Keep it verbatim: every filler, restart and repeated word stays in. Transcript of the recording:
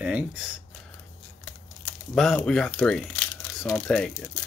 Thanks. But we got three, so I'll take it.